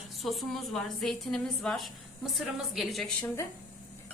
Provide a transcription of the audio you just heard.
Sosumuz var, zeytinimiz var. Mısırımız gelecek şimdi.